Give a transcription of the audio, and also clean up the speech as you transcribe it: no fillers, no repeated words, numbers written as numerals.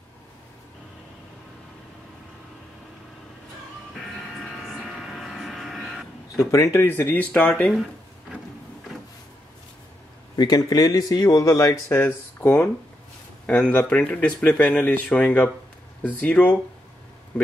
So printer is restarting. We can clearly see all the lights has gone and the printer display panel is showing up 0.